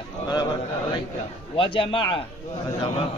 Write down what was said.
ওয়া জামাআ।